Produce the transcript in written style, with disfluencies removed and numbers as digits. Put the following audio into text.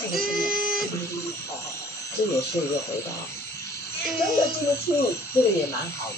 这也是一个回答。真的记不住，这个也蛮好。